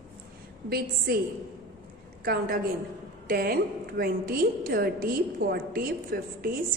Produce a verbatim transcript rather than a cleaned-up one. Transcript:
Bit C. Count again. ten, twenty, thirty, forty, fifty,